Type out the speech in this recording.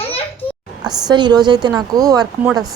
అస్సలు ఈరోజైతే నాకు వర్క్ మోడ్.